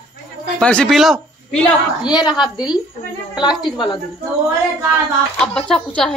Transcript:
Pepsi P low. P low. ये रहा दिल, प्लास्टिक वाला दिल। अब बचा कुचा है।